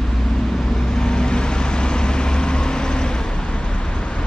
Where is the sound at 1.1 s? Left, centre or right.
Left.